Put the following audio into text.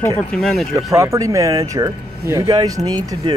Property manager. The property manager, you guys need to do.